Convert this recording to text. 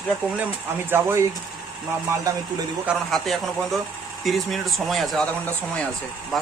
কমলে আমি যাবো, এই মালটা আমি তুলে দিব, কারণ হাতে এখনো পর্যন্ত 30 মিনিট সময় আছে, আধা ঘন্টা সময় আছে।